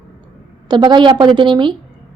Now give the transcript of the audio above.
तर बघा, या पद्धतीने मी.